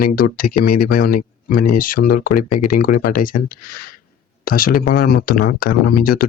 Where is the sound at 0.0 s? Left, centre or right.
Left.